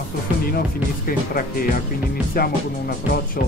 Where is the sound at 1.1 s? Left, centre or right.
Left.